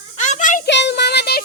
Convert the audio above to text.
আবার খেলবো আমাদের।